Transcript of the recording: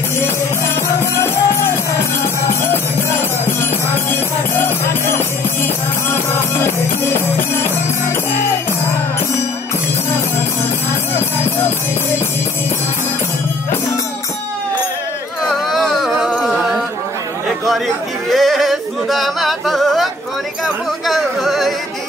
गरिब थिए सुदामा त कनिका।